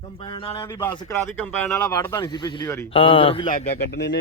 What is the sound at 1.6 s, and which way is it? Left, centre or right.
Speech, centre.